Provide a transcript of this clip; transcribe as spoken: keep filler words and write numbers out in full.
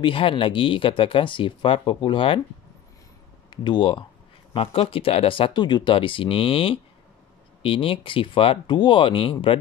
Kelebihan lagi katakan sifar perpuluhan dua. Maka kita ada satu juta di sini. Ini sifar dua ni berada.